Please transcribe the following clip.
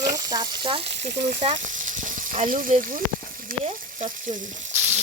টাটকা চিকনি শাক, আলু বেগুন দিয়ে চচ্চড়ি।